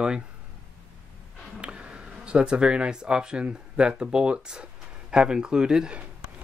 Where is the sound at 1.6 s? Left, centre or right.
Centre.